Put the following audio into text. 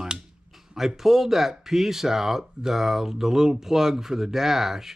I pulled that piece out, the little plug for the dash.